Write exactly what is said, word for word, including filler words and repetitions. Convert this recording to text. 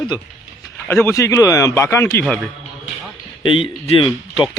তাই তো? আচ্ছা, বলছি এগুলো আহ, বাঁকান কীভাবে? এই যে তক্তা।